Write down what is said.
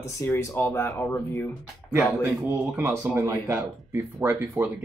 The series, all that, I'll review. Yeah, I think we'll come out with something like that right before the